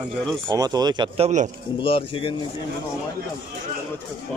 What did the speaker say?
Omad to'g'ri katta bular. Bular kelgandan keyin buni olmaydi.